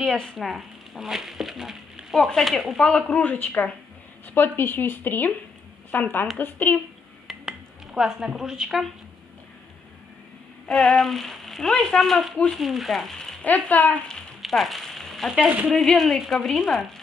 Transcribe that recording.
Интересная. О, кстати, упала кружечка с подписью ИС-3. Сам танк ИС-3. Классная кружечка. Ну и самое вкусненькое. Это, так, опять здоровенный коврина.